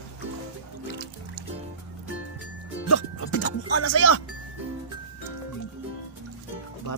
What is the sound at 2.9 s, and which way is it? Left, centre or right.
Music, left.